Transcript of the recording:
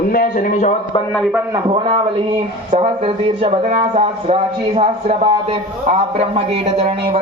ఉన్మేష నిమిషోత్పన్న విపన్న భువనావలి సహస్రశీర్ష వదనా సహస్రాక్షి సహస్రపాత్ ఆ బ్రహ్మకీట చరణే.